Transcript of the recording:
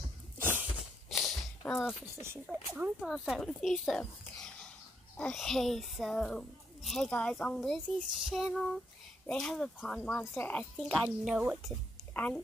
My little sister, she's like, I want to go outside with you, so. Okay, so, hey guys, on Lizzie's channel, they have a pond monster. I think I know what to,